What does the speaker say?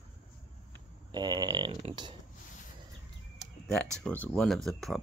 And that was one of the problems.